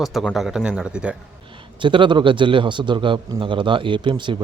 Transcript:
ಅಸ್ವಸ್ಥಗೊಂಡ ಘಟನೆ ನಡೆದಿದೆ. ಚಿತ್ರದುರ್ಗ ಜಿಲ್ಲೆ ಹೊಸದುರ್ಗ ನಗರದ ಎಪಿಎಂಸಿ.